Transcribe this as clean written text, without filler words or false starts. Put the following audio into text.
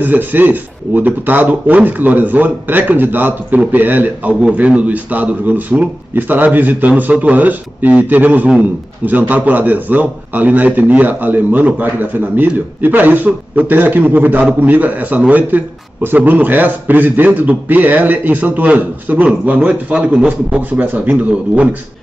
16, o deputado Onyx Lorenzoni, pré-candidato pelo PL ao governo do estado do Rio Grande do Sul, estará visitando Santo Ângelo e teremos um jantar por adesão ali na etnia alemã, no Parque da Fenamilho. E para isso, eu tenho aqui um convidado comigo essa noite, o seu Bruno Ress, presidente do PL em Santo Ângelo. Seu Bruno, boa noite, fale conosco um pouco sobre essa vinda do Onyx.